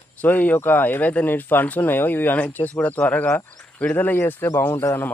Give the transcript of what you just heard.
So ఈ యొక్క ఏవైతే నీట్ ఫండ్స్ ఉన్నాయో ఇవి వచ్చేసి కూడా త్వరగా విడుదల చేస్తే బాగుంటుంది అన్నమాట.